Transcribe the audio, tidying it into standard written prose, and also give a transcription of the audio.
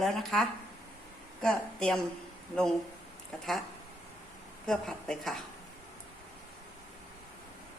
แล้วนะคะ ก็เตรียมลงกระทะ เพื่อผัดไปค่ะ